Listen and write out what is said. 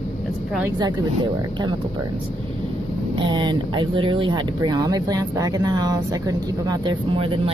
That's probably exactly what they were, chemical burns. And I literally had to bring all my plants back in the house. I couldn't keep them out there for more than